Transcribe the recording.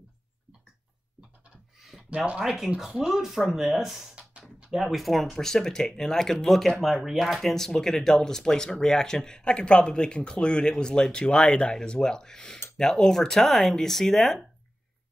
Now I conclude from this that we form a precipitate, and I could look at my reactants, look at a double displacement reaction. I could probably conclude it was lead 2 iodide as well. Now over time, do you see that?